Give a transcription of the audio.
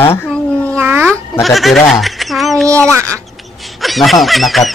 Nakatira. No,